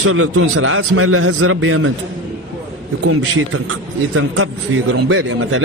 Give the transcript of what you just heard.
تونس العاصمة الا هز ربي امانته، يكون باش يتنقب في قرمبالية مثلا.